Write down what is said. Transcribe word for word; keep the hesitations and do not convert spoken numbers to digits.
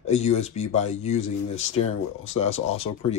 a U S B by using this steering wheel. So that's also pretty